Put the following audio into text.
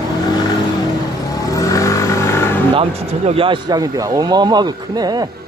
남춘천역 야시장인데 어마어마하게 크네.